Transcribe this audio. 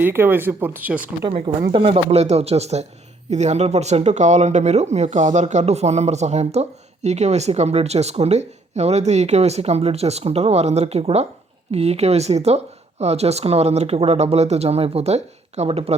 EKYC పూర్తి చేసుకుంటే మీకు వెంటనే డబ్బులు అయితే వచ్చేస్తాయి. ఇది 100%. కావాలంటే మీరు మీ యొక్క ఆధార్ card, phone number సహాయంతో ఈకేవైసీ కంప్లీట్ చేసుకోండి. ఎవరైతే ఈకేవైసీ కంప్లీట్ చేసుకుంటారో వారందరికీ కూడా ఈ ఈకేవైసీతో చేసుకున్న వారందరికీ కూడా డబ్బులు అయితే జమ అయిపోతాయి. కాబట్టి.